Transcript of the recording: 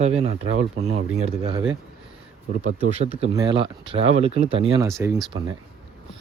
நான் ட்ராவல் பண்ணணும் அப்படிங்கிறதுக்காகவே ஒரு 10 வருஷத்துக்கு மேலே ட்ராவலுக்குன்னு தனியாக நான் சேவிங்ஸ் பண்ணேன்.